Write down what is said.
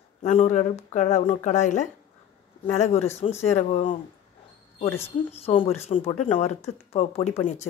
நான் ஒரு அடுப்பு இன்னொரு கடாயில் மிளகு ஒரு ஸ்பூன், சீரகம் ஒரு ஸ்பூன், சோம்பு ஒரு ஸ்பூன் போட்டு நான் வறுத்து பொடி பண்ணி வச்சு.